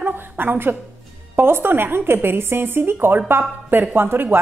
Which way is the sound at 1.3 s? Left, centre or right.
Right.